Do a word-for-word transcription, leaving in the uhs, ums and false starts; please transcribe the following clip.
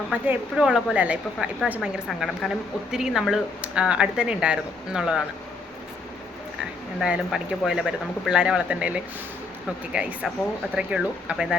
മറ്റേ എപ്പോഴും ഉള്ള പോലെ അല്ല ഇപ്പോൾ. ഇപ്രാവശ്യം ഭയങ്കര സങ്കടം, കാരണം ഒത്തിരി നമ്മൾ അടുത്ത് തന്നെ ഉണ്ടായിരുന്നു എന്നുള്ളതാണ്. എന്തായാലും പണിക്ക് പോയാലേ പറ്റും, നമുക്ക് പിള്ളേരെ വളർത്തണ്ടല്ലേ. ഓക്കെ ഗൈസ്, അപ്പോൾ അത്രയ്ക്കേ ഉള്ളൂ. അപ്പോൾ എന്തായാലും.